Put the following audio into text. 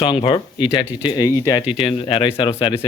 Strong verb, eat ate eaten, arise arose.